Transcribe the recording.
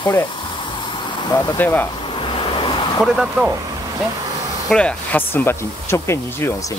これ、まあ、例えばこれだとね、これ八寸鉢直径24セン。